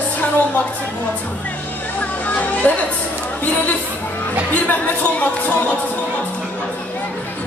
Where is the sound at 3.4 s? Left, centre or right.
Left.